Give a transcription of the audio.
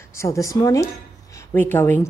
So this morning we're going